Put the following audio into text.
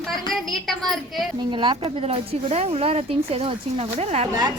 பாருங்க, நீட்டமா இருக்கு. நீங்கள் லேப்டாப் இதில் வச்சு கூட உள்ளார திங்ஸ் எதுவும் வச்சிங்கன்னா கூட.